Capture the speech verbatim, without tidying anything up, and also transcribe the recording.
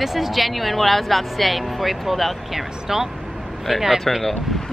This is genuine what I was about to say before he pulled out the camera. So don't. All right, I'll turn it off.